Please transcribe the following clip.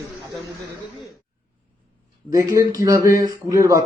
দেখলেন কিভাবে স্কুলের।